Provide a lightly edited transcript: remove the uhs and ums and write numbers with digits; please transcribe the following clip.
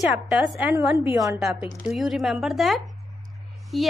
Chapters and one beyond topic. Do you remember that? Yes.